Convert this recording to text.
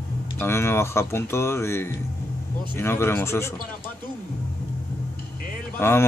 También me baja puntos y no queremos eso. Vamos.